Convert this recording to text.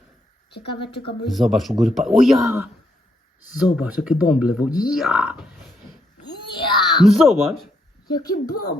Ciekawe, czy komuś. Zobacz u góry. O ja! Zobacz, jakie bąble. Ja! Ja! No zobacz! Jakie bomby!